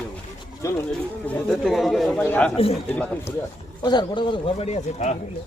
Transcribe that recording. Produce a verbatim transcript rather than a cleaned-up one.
ও sir, গোটা কত ঘর বাড়ি আছে।